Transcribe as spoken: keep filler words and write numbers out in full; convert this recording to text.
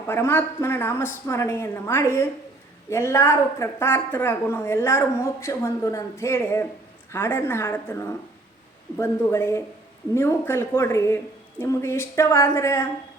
ಪರಮಾತ್ಮನ ನಾಮಸ್ಮರಣೆಯನ್ನು ಮಾಡಿ ಎಲ್ಲರೂ ಕೃತಾರ್ಥರಾಗೋಣ, ಎಲ್ಲರೂ ಮೋಕ್ಷ ಹೊಂದೋಣ ಅಂಥೇಳಿ ಹಾಡನ್ನು ಹಾಡ್ತನು. ಬಂಧುಗಳೇ, ನೀವು ಕಲ್ಕೊಳ್ರಿ, ನಿಮಗೆ ಇಷ್ಟವಾದ್ರೆ.